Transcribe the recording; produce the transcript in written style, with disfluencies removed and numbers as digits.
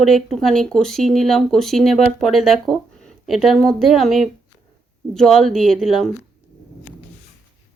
করে একটুখানি কষিয়ে নিলাম। কষিয়ে নেবার পরে দেখো এটার মধ্যে আমি জল দিয়ে দিলাম।